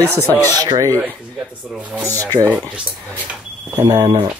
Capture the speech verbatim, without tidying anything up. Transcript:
This is like straight. Straight. And then uh,